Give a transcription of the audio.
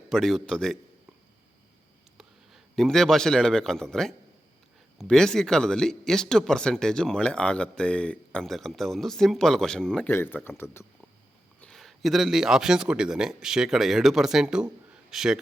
ಪಡೆಯುತ್ತದೆ? ನಿಮ್ಮದೇ ಭಾಷೆಯಲ್ಲಿ ಹೇಳಬೇಕಂತಂದರೆ, ಬೇಸಿಗೆ ಕಾಲದಲ್ಲಿ ಎಷ್ಟು ಪರ್ಸೆಂಟೇಜು ಮಳೆ ಆಗತ್ತೆ ಅಂತಕ್ಕಂಥ ಒಂದು ಸಿಂಪಲ್ ಕ್ವಶನನ್ನು ಕೇಳಿರ್ತಕ್ಕಂಥದ್ದು. ಇದರಲ್ಲಿ ಆಪ್ಷನ್ಸ್ ಕೊಟ್ಟಿದ್ದಾನೆ, 2%.